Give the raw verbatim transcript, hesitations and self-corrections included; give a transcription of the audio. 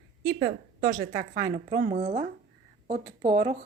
І теж так файно промила від пороха.